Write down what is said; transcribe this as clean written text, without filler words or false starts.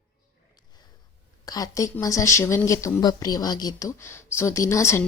ಕಾರ್ತಿಕ್ ಮಾಸ ಶಿವನಿಗೆ ತುಂಬ ಪ್ರಿಯವಾಗಿತ್ತು. ಸೊ ದಿನ.